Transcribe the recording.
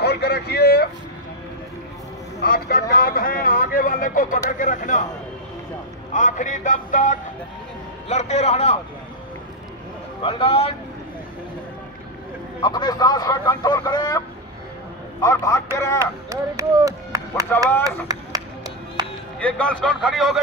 खोल के रखिए। आपका काम है आगे वाले को पकड़ के रखना, आखिरी दम तक लड़ते रहना। Well done. अपने सांस पर कंट्रोल करें और भागते रहें। Very good. शाबाश। ये गर्ल्स कौन खड़ी हो गई।